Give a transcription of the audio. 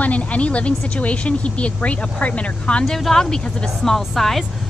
In any living situation, he'd be a great apartment or condo dog because of his small size.